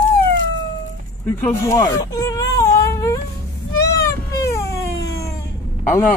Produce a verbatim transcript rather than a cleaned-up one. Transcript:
Because why? You don't understand me. I'm not.